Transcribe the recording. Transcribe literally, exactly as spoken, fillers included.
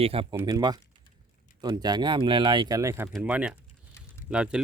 ครับผมเห็นบ่ ต้นจะงามไล่ๆกันเลยครับ เห็นบ่เนี่ย เราจะ